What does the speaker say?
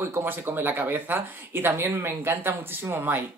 Y cómo se come la cabeza, y también me encanta muchísimo Mike.